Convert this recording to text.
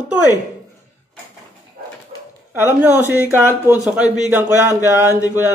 To eh. Alam nyo, si Ka Alfonso, kaibigan ko yan, kaya hindi ko yan.